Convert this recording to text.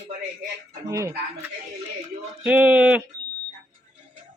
บ่ได้เฮ็ดขนมตาลมันเต้เล่อยู่ เออ